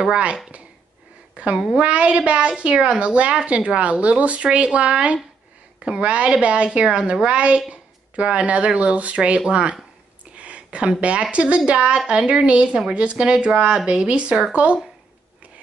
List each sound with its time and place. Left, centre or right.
1.3 s a woman's voice: right
10.3 s a sound: right
11.3 s speech: right